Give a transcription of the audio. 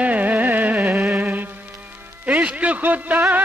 इश्क खुदा।